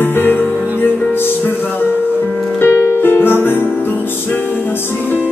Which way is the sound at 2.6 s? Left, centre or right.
Left.